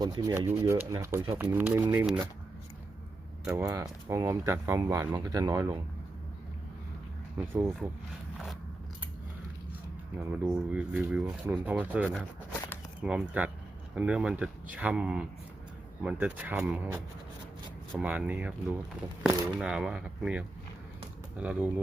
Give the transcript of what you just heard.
คนที่มีอายุเยอะนะครับคนชอบกินนิ่มๆนะ แต่ว่าพองอมจัดความหวานมันก็จะน้อยลง มันสู้พวก เรามาดูรีวิวขนุนทองประเสริฐนะครับ งอมจัดเนื้อมันจะช่ำ มันจะช่ำครับ ประมาณนี้ครับดูครับโอ้โหหนามากครับเนี่ย แล้วเราดู